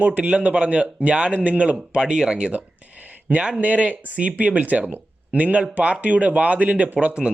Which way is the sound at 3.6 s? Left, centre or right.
Right.